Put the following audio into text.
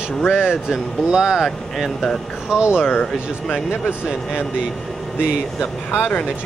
Reds and black, and the color is just magnificent, and the pattern that